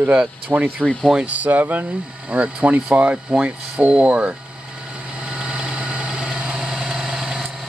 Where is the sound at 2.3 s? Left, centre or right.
Right.